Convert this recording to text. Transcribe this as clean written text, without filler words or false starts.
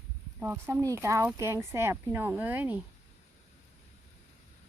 ดอกซ้ำนี่ก็เอาแกงแซ่บพี่น้องเอ้ยนี่